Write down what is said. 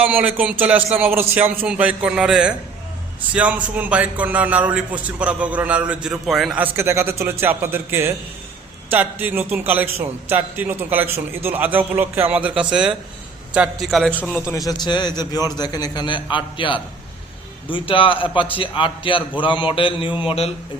আসসালামু আলাইকুম, চলে আসলাম আবারও সিয়াম সুমন বাইক কর্নারে। সিয়াম Suman bike corner, Naruli Paschimpara, Bogura, Naruli 0 point. আজকে দেখাতে চলেছে আপনাদেরকে চারটি নতুন কালেকশন, চারটি নতুন কালেকশন। ঈদুল আজহা উপলক্ষে আমাদের কাছে চারটি কালেকশন নতুন এসেছে। এই যে ভিউয়ার্স দেখেন, এখানে আরটিআর দুইটা, অ্যাপাচি আরটিআর ঘোড়া model, new model.